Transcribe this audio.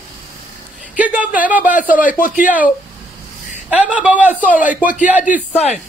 Kí gómìnà, ẹ má bá a sọ̀rọ̀ Ìpókíà o, ẹ má bá wa sọ̀rọ̀ Ìpókíà this time.